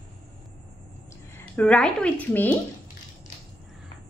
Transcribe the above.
Write with me.